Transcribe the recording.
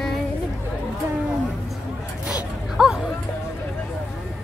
Oh.